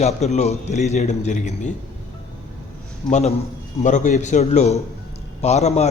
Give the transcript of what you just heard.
చాప్టర్లో తెలియజేయడం జరిగింది. మనం మరొక ఎపిసోడ్లో.